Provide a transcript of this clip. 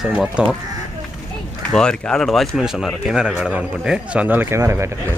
So మొత్తం వారికి ఆడ వాచ్మెన్స్ ఉన్నారు, కెమెరా పెడదాం అనుకుంటే. సో అందువల్ల కెమెరా పెట్టట్లేదు.